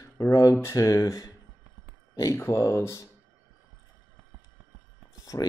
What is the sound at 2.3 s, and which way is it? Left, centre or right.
Speech, left.